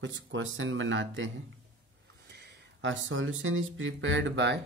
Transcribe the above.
कुछ क्वेश्चन बनाते हैं। A solution is prepared by